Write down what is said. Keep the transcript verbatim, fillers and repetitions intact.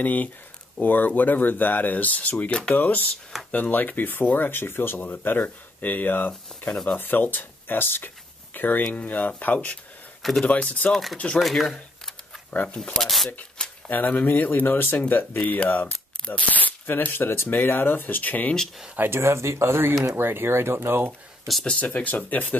Mini or whatever that is. So we get those. Then, like before, actually feels a little bit better, a uh, kind of a felt-esque carrying uh, pouch for the device itself, which is right here, wrapped in plastic. And I'm immediately noticing that the, uh, the finish that it's made out of has changed. I do have the other unit right here. I don't know the specifics of if this